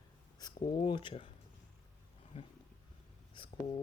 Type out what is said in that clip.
Скучив. Скучив.